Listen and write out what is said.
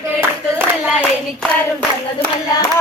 എടുത്തതുമല്ല, എനിക്കാരും തന്നതുമല്ല.